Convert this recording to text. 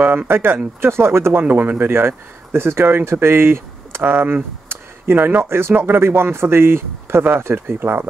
Again, just like with the Wonder Woman video, this is going to be, you know, it's not going to be one for the perverted people out